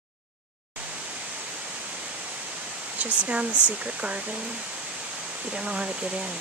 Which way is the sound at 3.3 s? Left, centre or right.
Right.